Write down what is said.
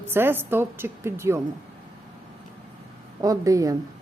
Це стовпчик підйому. 1.